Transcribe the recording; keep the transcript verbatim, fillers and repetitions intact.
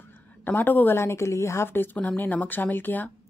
टमाटर को गलाने के लिए हाफ टी स्पून हमने नमक शामिल किया।